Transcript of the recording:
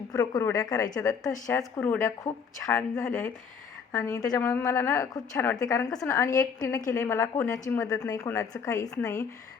कुरवड्या करायच्या, तर तशाच कुरवड्या खूप छान झाल्या आहेत. आणि त्याच्यामुळे मला ना खूप छान वाटते, कारण कसं ना, आणि एकटीनं केले, मला कोणाची मदत नाही, कोणाचं काहीच नाही.